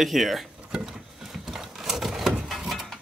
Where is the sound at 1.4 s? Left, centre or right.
Centre.